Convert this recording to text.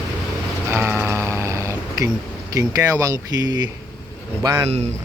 กิ่งแก้ววังพี หมู่บ้าน